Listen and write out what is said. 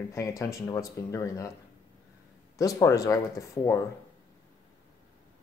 Paying attention to what's been doing that. This part is right with the 4.